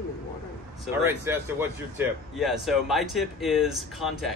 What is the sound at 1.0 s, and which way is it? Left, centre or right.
Speech, centre.